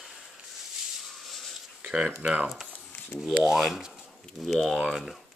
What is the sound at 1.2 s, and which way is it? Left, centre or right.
Wheeze, centre.